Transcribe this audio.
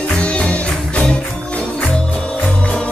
En este mundo.